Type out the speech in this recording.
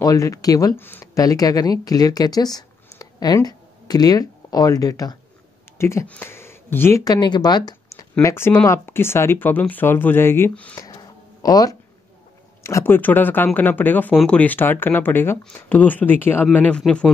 All केवल पहले क्या करेंगे, clear caches and clear all data, ठीक है। ये करने के बाद मैक्सिमम आपकी सारी प्रॉब्लम सॉल्व हो जाएगी। और आपको एक छोटा सा काम करना पड़ेगा, फ़ोन को रिस्टार्ट करना पड़ेगा। तो दोस्तों देखिए, अब मैंने अपने फ़ोन